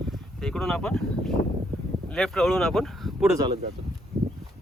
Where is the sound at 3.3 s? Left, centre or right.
Centre.